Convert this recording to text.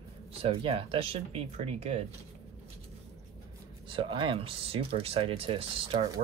So yeah, that should be pretty good. So I am super excited to start working.